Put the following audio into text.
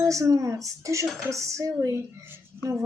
Серйозно, це дуже красивий. Ну,